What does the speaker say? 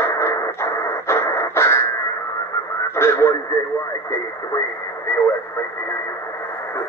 Z1JY, K3 VOX, great to hear you.